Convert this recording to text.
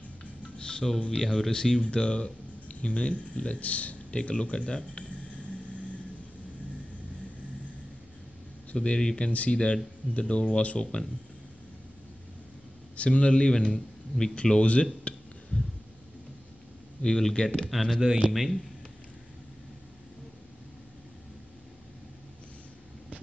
So we have received the email. Let's take a look at that. So there you can see that the door was open. Similarly, when we close it, we will get another email.